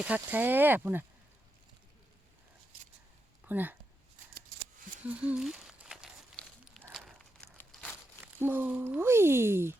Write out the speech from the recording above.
คักแท้พุ่นน่ะ พุ่นน่ะ โอ้ย